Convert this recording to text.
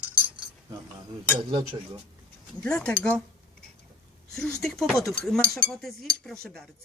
Aha, a dlaczego? Dlatego. Z różnych powodów. Masz ochotę zjeść? Proszę bardzo.